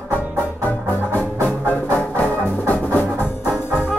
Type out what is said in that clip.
(no speech)